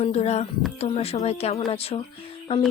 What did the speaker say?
বন্ধুরা, তোমরা সবাই কেমন আছো? আমি